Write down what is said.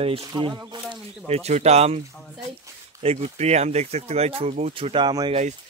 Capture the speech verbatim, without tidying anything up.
इतनी ये छोटा आम, एक गुटरी आम देख सकते हो गाइस, बहुत छोटा आम है गाइस।